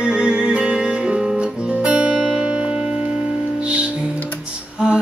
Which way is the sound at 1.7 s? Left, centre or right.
Right.